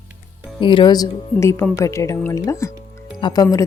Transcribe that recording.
ఈరోజు దీపం పెట్టడం వల్ల అపమృ.